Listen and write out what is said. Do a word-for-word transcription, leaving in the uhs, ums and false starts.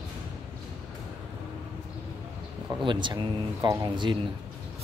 Có cái bình xăng con còn zin.